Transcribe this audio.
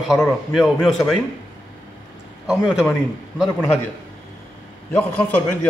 الحرارة 100 و 170 أو 180، النار يكون هادية. ياخد 45 دقيقة.